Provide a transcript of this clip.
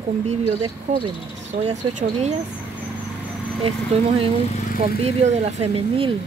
Convivio de jóvenes. Hoy hace 8 días estuvimos en un convivio de la femenil.